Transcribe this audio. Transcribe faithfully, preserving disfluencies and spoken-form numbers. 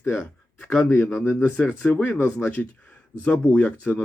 Тканина, не, не серцевина, значить, забув, як це.